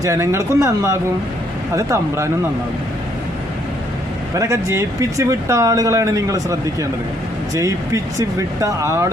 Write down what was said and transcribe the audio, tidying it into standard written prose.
ജനങ്ങൾക്കും നന്നാകും, അത് തമ്പ്രാനും നന്നാകും. ഇവരൊക്കെ ജയിപ്പിച്ച് വിട്ട ആളുകളാണ് നിങ്ങൾ ശ്രദ്ധിക്കേണ്ടത്. ജയിപ്പിച്ച് വിട്ട.